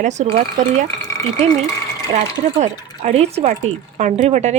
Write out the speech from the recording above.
सुरुवात करूया. इथे मी रात्रभर 2.5 वाटी पांढरे वाटाणे.